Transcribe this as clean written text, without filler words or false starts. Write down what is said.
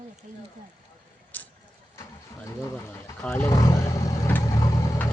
అది కూడా పర్వాలేదు, కాళ్ళే కనపడాలి.